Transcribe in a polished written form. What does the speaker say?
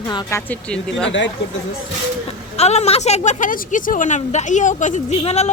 হ্যাঁ, কাঁচের ট্রিট দিবা। ডায়েট করতেছিস। আল্লাহ, মাসে একবার খেলে কিছু হবে না। ইয়েও কইছে জিমেলা।